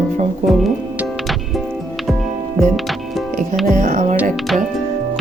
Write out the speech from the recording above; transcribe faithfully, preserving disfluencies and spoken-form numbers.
Confirm করব। দেন এখানে আমার একটা।